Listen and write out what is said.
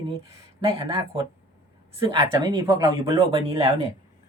นี้ในอนาคต ซึ่งอาจจะไม่มีพวกเราอยู่บนโลกใบนี้แล้วเนี่ย